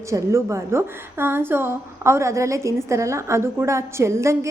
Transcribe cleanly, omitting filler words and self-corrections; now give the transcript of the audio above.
ಚೆಲ್ಲಬಾರ್ದು. So ಅವ್ರು ಅದರಲ್ಲೇ ತಿನ್ನಿಸ್ತಾರಲ್ಲ, ಅದು ಕೂಡ ಚೆಲ್ದಂಗೆ.